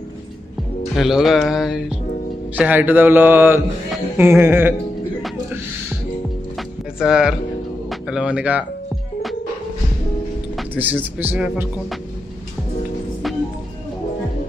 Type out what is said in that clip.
Hello guys, say hi to the vlog. Hi sir. Hello Monica. This is PC.